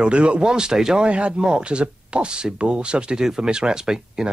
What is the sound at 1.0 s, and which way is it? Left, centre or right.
Speech, right.